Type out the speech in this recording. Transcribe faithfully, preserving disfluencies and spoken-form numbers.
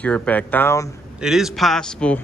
Secure it back down. It is possible.